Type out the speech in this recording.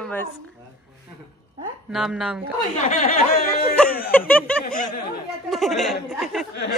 बस नाम नाम का।